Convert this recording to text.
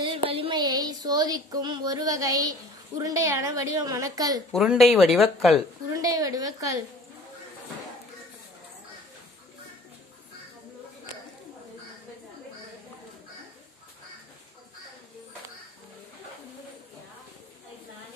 வலிமையை சோதிக்கும் ஒருவகை உருண்டையான வடிவமான கல். உருண்டை வடிவக் கல். உருண்டை வடிவ கல்.